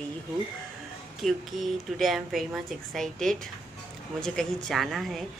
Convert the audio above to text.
हूँ क्योंकि today I am very much excited. मुझे कहीं जाना है।